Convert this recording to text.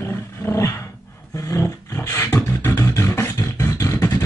(no speech)